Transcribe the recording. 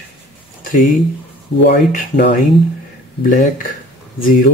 3, white 9, black 0.